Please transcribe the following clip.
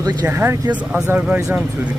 Buradaki herkes Azerbaycan Türk'ü.